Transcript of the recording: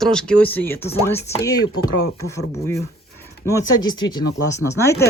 Трошки ось є, то зараз цією пофарбую. Ну, оця дійсно класна. Знаєте,